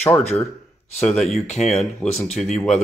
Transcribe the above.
charger so that you can listen to the weather.